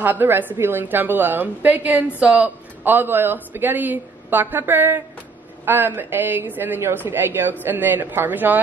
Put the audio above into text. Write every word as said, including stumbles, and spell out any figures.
I'll have the recipe linked down below. Bacon, salt, olive oil, spaghetti, black pepper, um, eggs, and then you also need egg yolks, and then Parmesan.